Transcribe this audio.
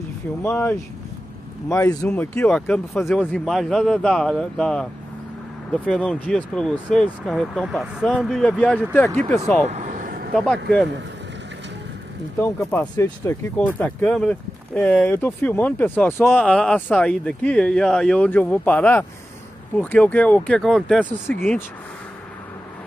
De filmagem, mais uma aqui, ó, a câmera pra fazer umas imagens lá da Fernão Dias para vocês, carretão passando, e a viagem até aqui, pessoal, tá bacana. Então o capacete está aqui com outra câmera. Eu tô filmando, pessoal, só a saída aqui e onde eu vou parar, porque o que acontece é o seguinte.